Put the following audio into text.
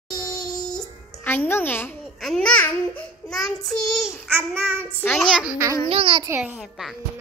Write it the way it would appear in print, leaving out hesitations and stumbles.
안녕해. 안녕, 안녕, 치, 안녕, 치. 아니야, 안녕하세요 해봐.